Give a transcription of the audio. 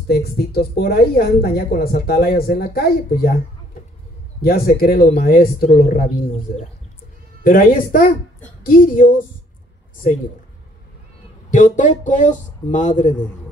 Textitos por ahí, andan ya con las atalayas en la calle, pues ya se creen los maestros, los rabinos, ¿verdad? Pero ahí está, Kyrios, Señor. Theotokos, Madre de Dios.